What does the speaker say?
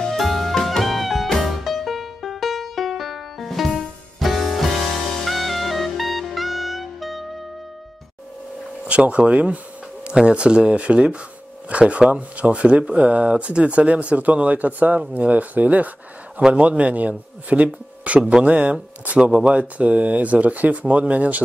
שלום חברים, אני אצל פיליפ בחיפה. שלום פיליפ, רציתי לצלם סרטון אולי קצר, נראה איך זה ילך, אבל מאוד מעניין. פיליפ פשוט בונה אצלו בבית איזה רכיב מאוד מעניין.